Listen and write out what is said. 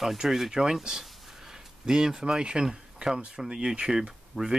I drew the joints. The information comes from the YouTube.